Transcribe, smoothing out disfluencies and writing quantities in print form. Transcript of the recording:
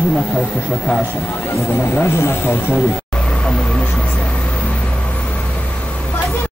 Kao košarkaša, nego nagrađena kao čovjek. Rekao mu je Mišić.